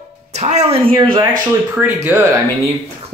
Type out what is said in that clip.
Tile in here is actually pretty good. I mean, you